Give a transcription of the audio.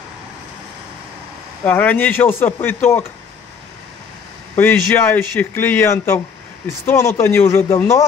Ограничился приток приезжающих клиентов. И стонут они уже давно.